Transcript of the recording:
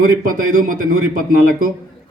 125 ಮತ್ತು 124.